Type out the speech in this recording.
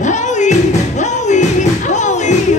Oh, oh, oh.